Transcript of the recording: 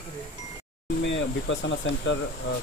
में विपश्यना सेंटर।